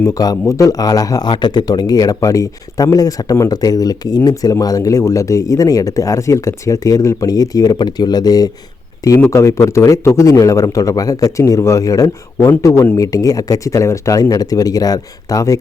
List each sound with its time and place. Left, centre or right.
0.0 s speech: left
1.3 s speech: left
9.3 s a man's voice: left
13.0 s speech: left